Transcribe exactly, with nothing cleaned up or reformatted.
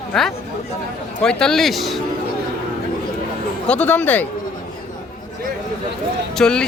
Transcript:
হ্যাঁ, পঁয়তাল্লিশ। কত দাম দেয়? চল্লিশ।